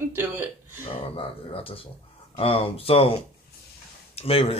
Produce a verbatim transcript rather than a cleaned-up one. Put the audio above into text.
Do it. No, not, not this one. Um, so maybe.